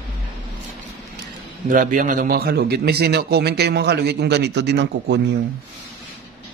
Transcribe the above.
Grabe ang ano mga kalugit. May sino comment kayo mga kalugit kung ganito din ang kuko niyo.